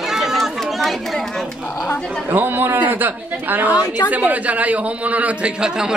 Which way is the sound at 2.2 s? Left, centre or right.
Right.